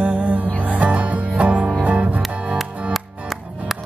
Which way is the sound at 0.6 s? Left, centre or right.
Right.